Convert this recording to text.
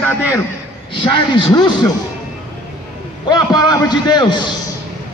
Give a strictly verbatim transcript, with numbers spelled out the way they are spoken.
Verdadeiro? Charles Russell ou a palavra de Deus?